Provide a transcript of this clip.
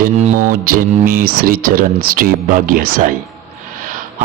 ஜென்மோ ஜென்மி Sricharan Sri பாக்யசாய்.